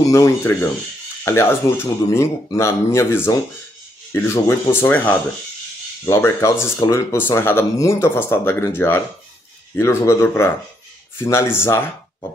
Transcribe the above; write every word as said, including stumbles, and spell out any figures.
Não entregando. Aliás, no último domingo, na minha visão, ele jogou em posição errada. Glauber Caldas escalou ele em posição errada, muito afastado da grande área. Ele é o jogador para finalizar, para